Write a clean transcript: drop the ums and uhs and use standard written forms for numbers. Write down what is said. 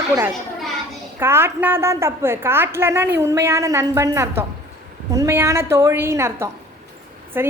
கூடாது. காட்டினா தான் தப்பு. காட்டலன்னா நீ உண்மையான நண்பன் அர்த்தம், உண்மையான தோழின்னு அர்த்தம். சரி.